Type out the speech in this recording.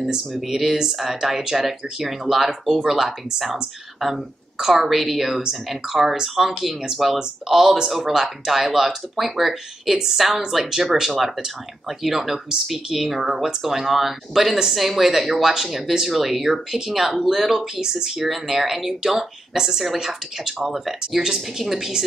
In this movie, it is diegetic. You're hearing a lot of overlapping sounds, car radios and cars honking, as well as all this overlapping dialogue to the point where it sounds like gibberish a lot of the time. Like you don't know who's speaking or what's going on. But in the same way that you're watching it visually, you're picking out little pieces here and there, and you don't necessarily have to catch all of it. You're just picking the pieces.